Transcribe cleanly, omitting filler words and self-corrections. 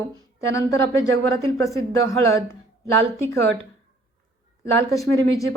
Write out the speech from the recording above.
त्यानंतर आपले जगभरातील प्रसिद्ध हळद, लाल तिखट, लाल काश्मीरी मिरची.